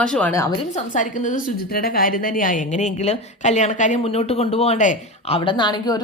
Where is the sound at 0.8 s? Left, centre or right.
Left.